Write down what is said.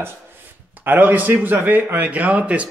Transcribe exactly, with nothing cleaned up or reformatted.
Alors ici, vous avez un grand espace.